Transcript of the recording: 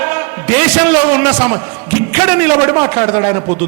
దేశంలో ఉన్న ఇక్కడ నిలబడి మాట్లాడతాడు ఆయన పొద్దున్న.